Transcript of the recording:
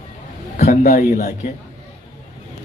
ಕಂದಾಯ ಇಲಾಖೆ.